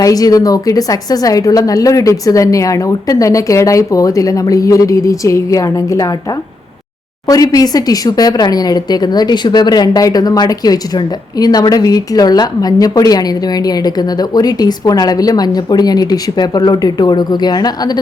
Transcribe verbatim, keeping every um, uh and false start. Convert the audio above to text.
Try ചെയ്ത് നോക്കിയിട്ട് success ആയിട്ടുള്ള നല്ലൊരു ടിപ്സ് തന്നെയാണ്. ഒട്ടും തന്നെ കേടായി പോകത്തില്ല നമ്മൾ ഈ ഒരു രീതി ചെയ്യുകയാണെങ്കിൽ ആട്ട. ഒരു പീസ് ടിഷ്യൂ പേപ്പറാണ് ഞാൻ എടുത്തേക്കുന്നത്. ടിഷ്യൂ പേപ്പർ രണ്ടായിട്ടൊന്ന് മടക്കി വെച്ചിട്ടുണ്ട്. ഇനി നമ്മുടെ വീട്ടിലുള്ള മഞ്ഞപ്പൊടിയാണ് ഇതിനു വേണ്ടി ഞാൻ എടുക്കുന്നത്. ഒരു ടീസ്പൂൺ അളവിൽ മഞ്ഞപ്പൊടി ഞാൻ ഈ ടിഷ്യൂ പേപ്പറിലോട്ട് ഇട്ട് കൊടുക്കുകയാണ്. എന്നിട്ട്.